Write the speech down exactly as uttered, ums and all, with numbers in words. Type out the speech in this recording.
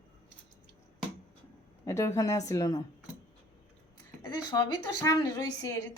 এটা ওখানে আসছিল না। এই যে সবই তো সামনে রইছে। এরই।